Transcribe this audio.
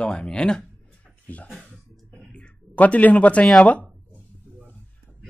हामी हैन। ल कति लेख्नुपर्छ यहाँ अब?